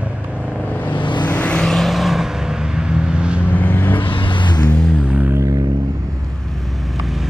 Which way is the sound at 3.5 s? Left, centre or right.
Left.